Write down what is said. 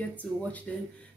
Get to watch them.